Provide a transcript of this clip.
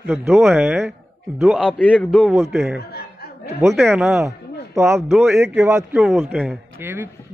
तो दो है, दो आप एक दो बोलते हैं, बोलते हैं ना, तो आप दो एक के बाद क्यों बोलते हैं? ये भी।